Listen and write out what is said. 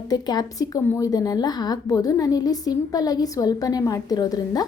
ಮತ್ತು ಕ್ಯಾಪ್ಸಿಕಮ್ಮು ಇದನ್ನೆಲ್ಲ ಹಾಕ್ಬೋದು. ನಾನಿಲ್ಲಿ ಸಿಂಪಲಾಗಿ ಸ್ವಲ್ಪನೇ ಮಾಡ್ತಿರೋದ್ರಿಂದ.